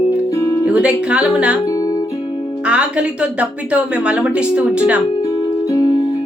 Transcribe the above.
ఈ ఉదయ కాలమున ఆకలితో దప్పితో మేము అలమటిస్తూ ఉంటున్నాం.